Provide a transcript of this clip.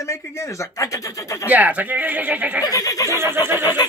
They make again? It's like... Yeah, it's like...